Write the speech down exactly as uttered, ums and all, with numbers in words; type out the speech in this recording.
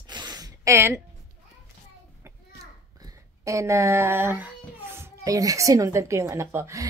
And, and, uh, ayun, sinundan ko yung anak ko.